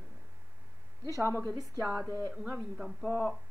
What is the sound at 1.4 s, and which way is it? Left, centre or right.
Speech, right.